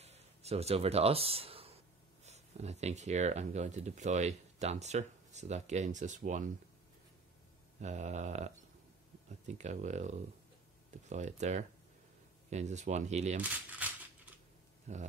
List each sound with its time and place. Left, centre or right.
0.0 s a sound: right
2.2 s speech: right
7.8 s speech: right
13.4 s coin: centre
14.9 s speech: right